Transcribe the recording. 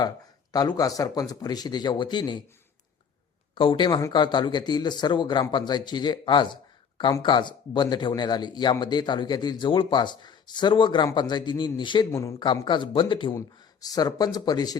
तालुका सरपंच परिषदेच्या वतीने कवठे महांकाळ तालुक्यातील सर्व ग्रामपंचायतीचे आज कामकाज बंद ठेवण्यात आले. यामध्ये तालुक्यातील जवळपास सर्व ग्रामपंचायतींनी निषेध म्हणून कामकाज बंद ठेवून सरपंच परिषद.